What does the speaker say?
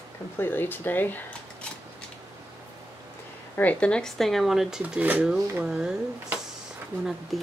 Completely today. All right, the next thing I wanted to do was one of